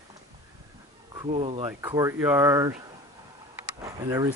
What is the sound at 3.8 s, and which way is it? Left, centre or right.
Speech, centre.